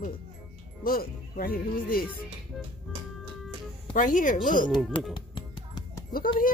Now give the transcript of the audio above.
Look. Look. Right here. Who is this? Right here. Look. Look over here.